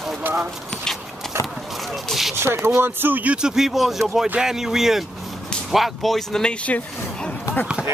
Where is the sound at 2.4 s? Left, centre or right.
Right.